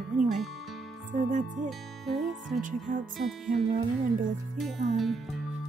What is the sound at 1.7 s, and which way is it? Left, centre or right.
Speech, centre.